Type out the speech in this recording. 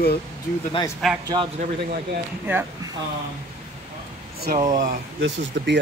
Do the nice pack jobs and everything like that. Yeah. So this is the